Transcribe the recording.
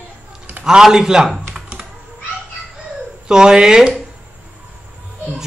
আ লিখলাম, তয়ে।